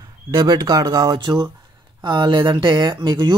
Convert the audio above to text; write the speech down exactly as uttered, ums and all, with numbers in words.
Debit card కావచ్చు, లేదంటే మీకు.